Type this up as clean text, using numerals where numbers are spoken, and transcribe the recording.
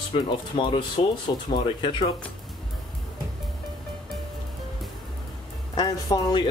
Spoon of tomato sauce or tomato ketchup. And finally,